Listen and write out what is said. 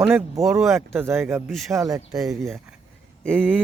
অনেক বড় একটা জায়গা, বিশাল একটা এরিয়া। এই।